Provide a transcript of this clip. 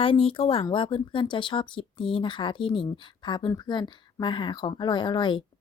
ท้ายนี้ก็หวังว่าเพื่อนๆจะชอบคลิปนี้นะคะ ที่หนิงพาเพื่อนๆมาหาของอร่อยๆ